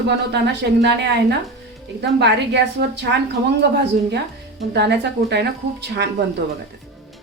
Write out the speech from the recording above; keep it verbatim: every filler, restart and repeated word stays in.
बनवताना शेंगदाणे आहे ना एकदम बारीक गॅसवर छान खमंग भाजून घ्या, मग दाण्याचा कूट आहे ना खूप छान बनतो बघा त्याचा.